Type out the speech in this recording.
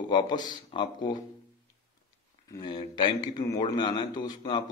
वापस आपको time keeping mode में आना है तो उसमें आपको।